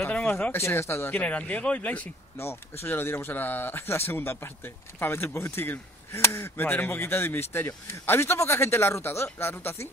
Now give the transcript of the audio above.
Ya tenemos dos. Eso ya está. ¿Quién eran? Diego y Blaisy. No, eso ya lo diremos en la segunda parte. Para meter un poquito de misterio. ¿Has visto poca gente en la ruta 2? ¿La ruta 5?